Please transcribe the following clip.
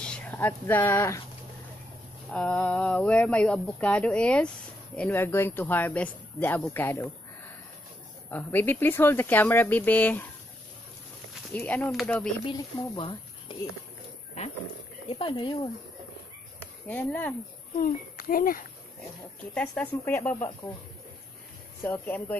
At the where my avocado is, and we are going to harvest the avocado. Oh, baby, please hold the camera, baby. Ano mo daw, ibilik mo ba? Ha? Paano yun? Ganyan lang. Ayun na. Okay, taas-taas mo kaya baba ko. So, okay, I'm going.